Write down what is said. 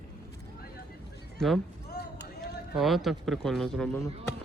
Да? Але так прикольно зроблено.